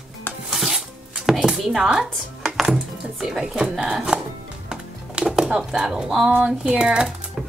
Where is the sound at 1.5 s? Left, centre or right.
Centre.